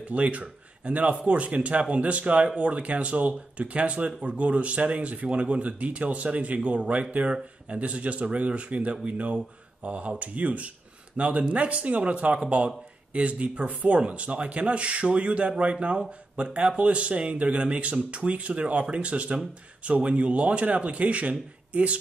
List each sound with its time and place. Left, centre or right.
0.0 s speech: right